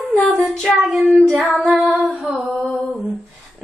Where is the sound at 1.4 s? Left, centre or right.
Centre.